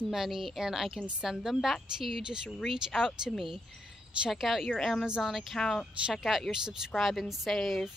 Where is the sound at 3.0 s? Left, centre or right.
Centre.